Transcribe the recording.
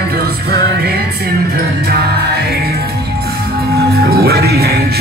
Candles burn into the night. Where the angels.